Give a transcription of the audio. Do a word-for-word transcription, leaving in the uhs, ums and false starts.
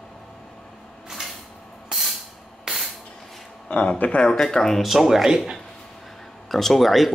À, tiếp theo cái cần số gãy, cần số gãy.